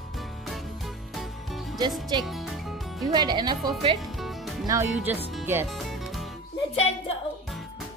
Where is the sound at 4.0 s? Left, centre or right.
Centre.